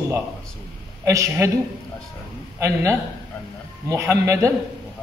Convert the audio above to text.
الله. أشهد أن محمدا.